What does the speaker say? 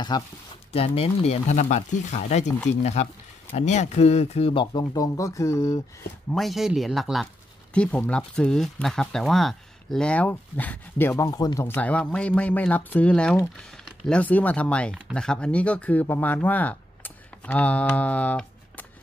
นะครับ จะเน้นเหรียญธนบัตรที่ขายได้จริง ๆ นะครับ อันเนี้ยคือบอกตรงๆก็คือไม่ใช่เหรียญหลักๆที่ผมรับซื้อนะครับ แต่ว่าแล้ว เดี๋ยวบางคนสงสัยว่าไม่รับซื้อแล้วซื้อมาทำไมนะครับ อันนี้ก็คือประมาณว่า